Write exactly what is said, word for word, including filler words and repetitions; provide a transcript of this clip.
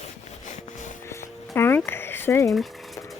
Так, сәлем.